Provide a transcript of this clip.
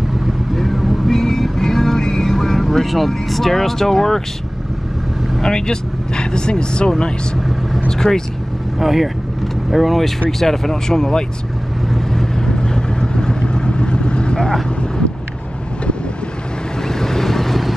Original stereo still works. I mean, just, this thing is so nice. It's crazy. Oh, here. Everyone always freaks out if I don't show them the lights.